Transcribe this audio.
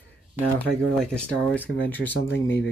Now, if I go to like a Star Wars convention or something, maybe.